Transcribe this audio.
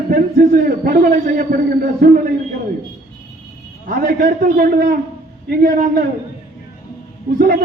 பெண் சிசு படுகொலை செய்யப்படுகின்ற சூழ்நிலை இருக்கிறது. அதை கருத்தில் கொண்டுதான் இங்கே நாங்கள் உசிலம்.